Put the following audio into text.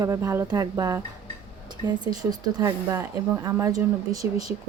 সবাই ভালো থাকবা, ঠিক আছে, সুস্থ থাকবা এবং আমার জন্য বেশি বেশি।